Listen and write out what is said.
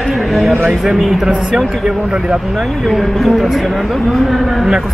Y a raíz de mi transición, que llevo en realidad un año, llevo un poquito transicionando, me ha